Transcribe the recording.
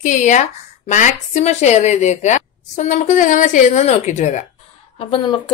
ചെയ്യുക, maximum share ചെയ്തേക്കുക. So നമുക്കിത് എങ്ങനെ ചെയ്യുന്നത് നോക്കിയിട്ട് വരാം. അപ്പൊ നമുക്ക്